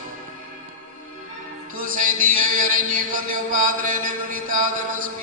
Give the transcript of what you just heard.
Tu sei Dio e regni con Dio Padre nell'unità dello Spirito.